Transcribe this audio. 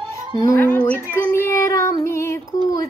Nu uit când eram micuță.